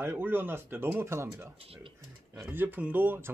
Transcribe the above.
잘 올려놨을 때 너무 편합니다. 이 제품도.